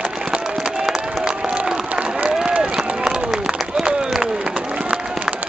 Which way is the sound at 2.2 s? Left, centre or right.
Centre.